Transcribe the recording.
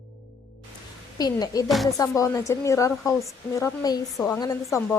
പിന്നെ ഇതെന്ത് സംഭവം എന്ന് വെച്ചാൽ mirror house, mirror മെയ്സോ അങ്ങനെ എന്ത് സംഭവം.